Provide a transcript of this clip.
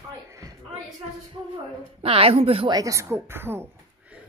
Ej, ej, jeg skal også have sko på, jo. Nej, hun behøver ikke at sko på.